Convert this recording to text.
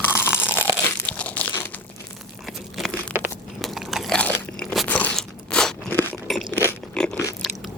(no speech)